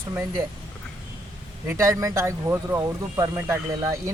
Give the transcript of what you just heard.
ಮಂದಿ ರಿಟೈರ್ಮೆಂಟ್ ಆಗಿ ಹೋದರು, ಅವ್ರದ್ದು ಪರ್ಮನೆಂಟ್ ಆಗಲಿಲ್ಲ.